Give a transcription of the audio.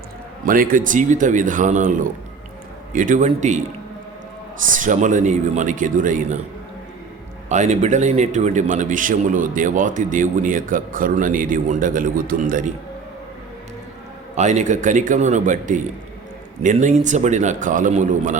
మన యొక్క జీవిత విధానంలో ఎటువంటి శ్రమలనేవి మనకెదురైనా ఆయన బిడలైనటువంటి మన విషయములో దేవాతి దేవుని యొక్క కరుణ అనేది ఉండగలుగుతుందని, ఆయన యొక్క కనికరమును బట్టి నిర్ణయించబడిన కాలములో మన.